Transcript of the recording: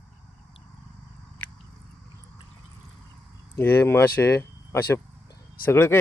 हे मासे असे सगळे काही.